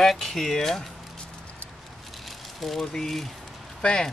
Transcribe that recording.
Back here for the fan.